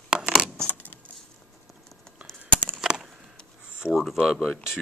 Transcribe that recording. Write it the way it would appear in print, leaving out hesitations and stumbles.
4 divided by 2